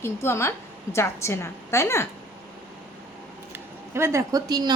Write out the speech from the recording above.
কিন্তু আমার যাচ্ছে না, তাই না? এবার দেখো 3।